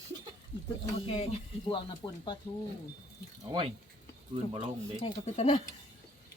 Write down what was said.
อีตัว โอเค อีบวงน่ะป่นปลาทู โอ้ยคืนบ่ลงเด้ แห้งกับพิจารณา